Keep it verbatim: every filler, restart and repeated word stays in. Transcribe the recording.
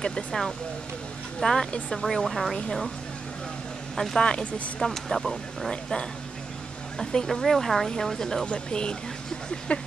Get this out. That is the real Harry Hill, and that is his stunt double right there. I think the real Harry Hill is a little bit peed.